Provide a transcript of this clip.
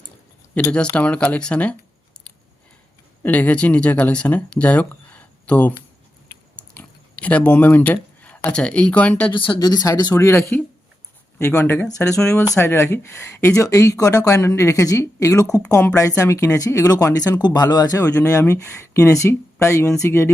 এটা জাস্ট আমার কালেকশানে রেখেছি, নিজের কালেকশানে। যাই হোক, তো এটা বোম্বে মিন্টের। আচ্ছা, এই কয়েনটা যদি সাইডে সরিয়ে রাখি, এই কয়েনটাকে সাইডে সরিয়ে বলতে সাইডে রাখি। এই যে এই কটা কয়েন রেখেছি, এগুলো খুব কম প্রাইসে আমি কিনেছি। এগুলো কন্ডিশন খুব ভালো আছে, ওই জন্যই আমি কিনেছি। প্রায় ইউএনসি গ্রেডই।